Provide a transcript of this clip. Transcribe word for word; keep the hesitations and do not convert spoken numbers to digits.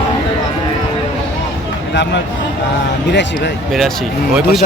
এটা আপনার বিরাশি ভাই। বিরাশি। ওই পাশে।